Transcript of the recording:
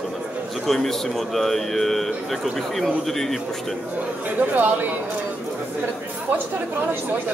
Za koji mislimo da je, rekao bih, i mudriji i pošteniji. Dobro, ali hoćete li pronaći možda